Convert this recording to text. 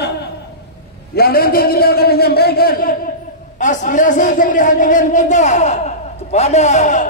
Yang nanti kita akan menyampaikan aspirasi keprihatinan kita kepada.